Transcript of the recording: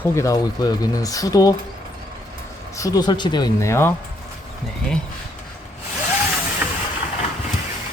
폭이 나오고 있고요. 여기는 수도 설치되어 있네요. 네.